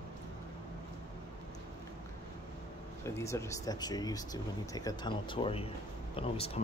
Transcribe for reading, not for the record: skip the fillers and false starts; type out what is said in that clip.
So these are the steps you're used to when you take a tunnel tour. You don't always come.